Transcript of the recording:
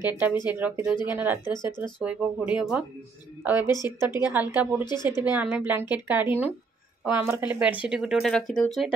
ବ୍ଲାଙ୍କେଟଟା ବି ସେଇଠି ରଖିଦେଉଛି, କାହିଁକିନା ରାତିରେ ସେଥିରେ ଶୋଇବ, ଘୋଡ଼ି ହେବ। ଆଉ ଏବେ ଶୀତ ଟିକେ ହାଲକା ପଡ଼ୁଛି, ସେଥିପାଇଁ ଆମେ ବ୍ଲାଙ୍କେଟ୍ କାଢ଼ିନୁ ଆଉ ଆମର ଖାଲି ବେଡ଼ସିଟ୍ ଗୋଟେ ଗୋଟେ ରଖିଦେଉଛୁ। ଏଇଟା।